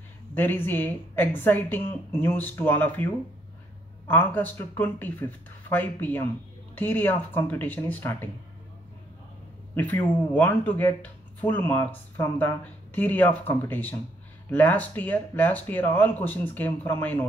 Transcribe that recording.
There is a exciting news to all of you. August 25th, 5 p.m. Theory of Computation is starting. If you want to get full marks from the theory of computation, last year all questions came from my notes.